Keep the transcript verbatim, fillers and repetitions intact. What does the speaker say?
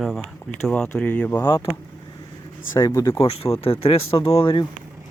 Культиваторів є багато. Цей буде коштувати триста доларів.